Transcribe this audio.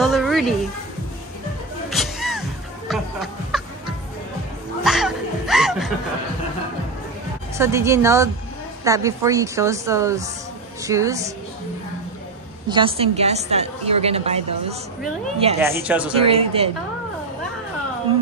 Rudy. So did you know that before you chose those shoes, Justin guessed that you were gonna buy those? Really? Yes. Yeah, he chose those already. He really did. Oh, wow.